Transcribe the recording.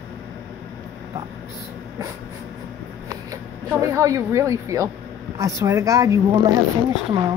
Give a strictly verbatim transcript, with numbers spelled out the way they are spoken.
Box. Tell me how you really feel. I swear to God, you will not have finished tomorrow.